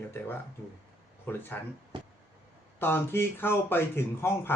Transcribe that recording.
แต่ว่าอยู่คนละชั้น ตอนที่เข้าไปถึงห้องผ่า